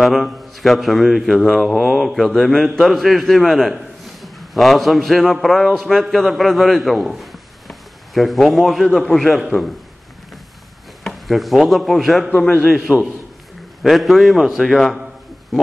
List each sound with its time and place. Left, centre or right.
0.0 s a man's voice: centre
11.1 s speech: centre
12.3 s a man's voice: left
12.6 s speech: centre